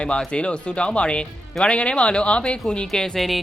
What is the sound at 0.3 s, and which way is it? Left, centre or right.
Speech, left.